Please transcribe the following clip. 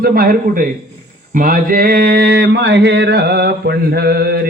तुमचं माहेर कुठे आहे? माझे माहेर पंढरी.